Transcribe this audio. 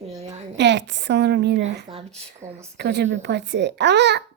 Yani. Evet, sanırım yine Biraz daha bitişik olması kötü bir gerekiyor. Pati. Ama.